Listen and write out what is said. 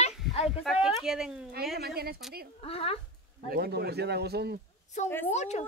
Para que queden medio. Se mantiene escondido. Ajá. ¿Cuántos murciélagos son? Son muchos.